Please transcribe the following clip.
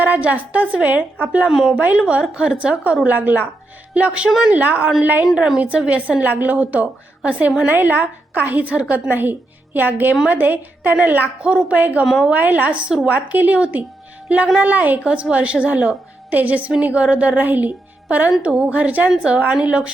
जरा जास्तच वेळ आपला मोबाईलवर खर्च करू लागला. लक्ष्मणला ऑनलाईन रमीचं व्यसन लागलं होतं असे म्हणायला काहीच हरकत नाही. या गेममध्ये त्यानं लाखो रुपये गमवायला सुरुवात केली होती. लग्नाला एकच वर्ष झालं, तेजस्विनी गरोदर राहिली, परंतु घरच्यांचं आणि.